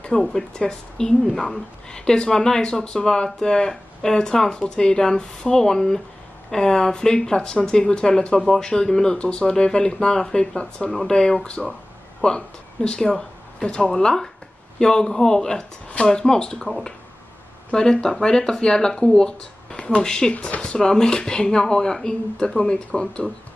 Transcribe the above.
Covid-test innan. Det som var nice också var att transfertiden från flygplatsen till hotellet var bara 20 minuter, så det är väldigt nära flygplatsen och det är också skönt. Nu ska jag betala. Jag har ett Mastercard. Vad är detta? Vad är detta för jävla kort? Oh shit, så där mycket pengar har jag inte på mitt konto.